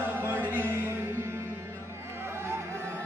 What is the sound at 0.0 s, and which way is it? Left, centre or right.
Music, right.